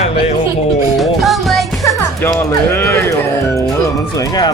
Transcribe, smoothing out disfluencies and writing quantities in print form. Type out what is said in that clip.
ากเลยโอ้โห Oh my God. ยอดเลยโอ้โหมันสวยงาม